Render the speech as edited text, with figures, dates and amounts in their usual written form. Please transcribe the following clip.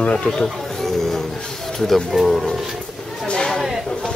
Toto. Tout d'abord,